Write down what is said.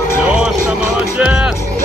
Лешка, молодец!